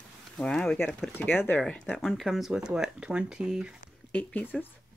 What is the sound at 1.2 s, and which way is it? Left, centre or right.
Speech, left.